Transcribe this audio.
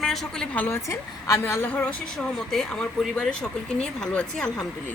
আপনারা সকলে ভালো আছেন। আমি আল্লাহর অশেষ রহমতে আমার পরিবারের সকলকে নিয়ে ভালো আছি, আলহামদুলিল্লাহ।